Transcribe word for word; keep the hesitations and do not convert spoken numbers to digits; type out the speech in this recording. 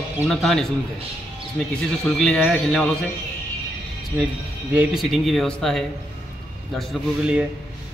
पूर्णतः निःशुल्क है, इसमें किसी से शुल्क लिया जाएगा खेलने वालों से। इसमें V I P seating की व्यवस्था है दर्शकों के लिए।